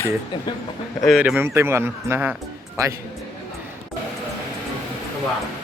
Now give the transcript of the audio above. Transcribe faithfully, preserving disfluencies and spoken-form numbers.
เค เออ เดี๋ยวเมมเต็มก่อนนะฮะ ไป สว่าง